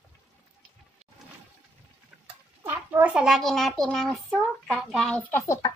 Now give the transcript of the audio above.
Tapos, lalagyan natin ng suka, guys, kasi.